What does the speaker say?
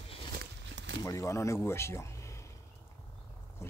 Mũrigono nĩguo ũcio.